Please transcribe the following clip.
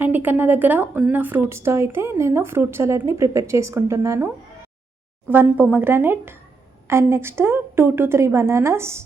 And ఇక్కడ నా దగ్గర ఉన్న ఫ్రూట్స్తో అయితే నేను ఫ్రూట్ సలాడ్ని ప్రిపేర్ చేసుకుంటున్నాను. 1 pomegranate and next 2 to 3 bananas.